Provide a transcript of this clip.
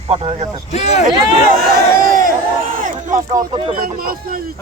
হয়ে গেছে। আমরা অত্যন্ত ব্যথিত।